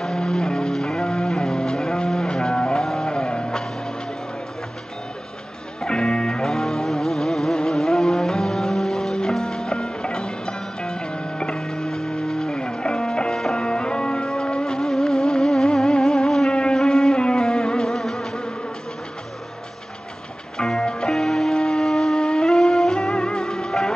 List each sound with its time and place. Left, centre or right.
0.0 s music: centre
5.8 s music: centre
20.5 s music: centre